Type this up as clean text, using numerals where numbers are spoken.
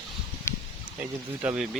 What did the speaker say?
এই যে দুইটা বেবি।